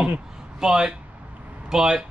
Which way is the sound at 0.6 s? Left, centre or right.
Centre.